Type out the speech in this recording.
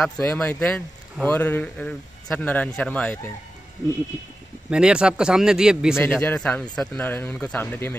आप स्वयं आए थे और सत्यनारायण शर्मा आए थे। मैनेजर साहब के सामने दिए 20,000। मैनेजर सत्यनारायण उनको सामने दिए।